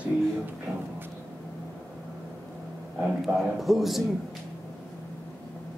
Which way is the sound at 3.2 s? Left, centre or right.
Centre.